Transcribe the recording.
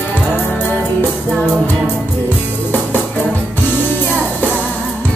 Jangan risau hatiku, biarkan.